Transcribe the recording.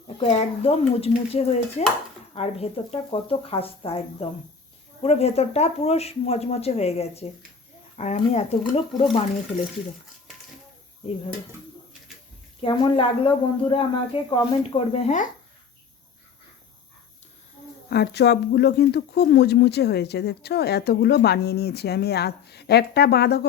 একদম মুচমুচে হয়েছে, আর ভেতরটা কত খাস্তা, একদম পুরো ভেতরটা পুরো মচমচে হয়ে গেছে। আর আমি এতগুলো পুরো বানিয়ে ফেলেছি দেখো এইভাবে। কেমন লাগলো বন্ধুরা আমাকে কমেন্ট করবে, হ্যাঁ। আর চপগুলো কিন্তু খুব মুচমুচে হয়েছে, দেখছো? এতগুলো বানিয়ে নিয়েছি আমি। একটা বাঁধাকপি।